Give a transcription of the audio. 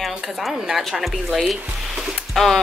Because I'm not trying to be late.